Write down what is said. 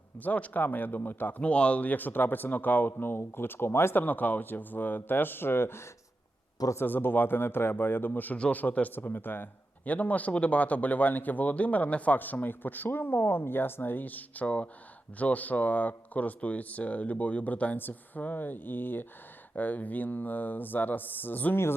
За очками, я думаю, так. Ну, а якщо трапиться нокаут, ну, Кличко майстер нокаутів, теж про це забувати не треба. Я думаю, що Джошуа теж це пам'ятає. Я думаю, що буде багато вболівальників Володимира. Не факт, що ми їх почуємо. Ясна річ, що Джошуа користується любов'ю британців, і він зараз зумів.